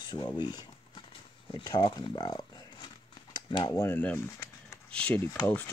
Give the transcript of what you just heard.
Is what we're talking about. Not one of them shitty posters.